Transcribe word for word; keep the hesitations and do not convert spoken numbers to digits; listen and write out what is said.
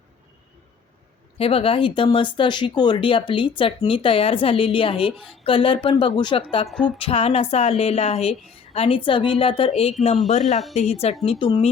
हे बघा, इथं मस्त अशी कोरडी आपली चटणी तयार झालेली आहे. कलर पण बघू शकता, खूप छान असा आलेला आहे आणि चवीला तर एक नंबर लागते ही चटणी. तुम्ही.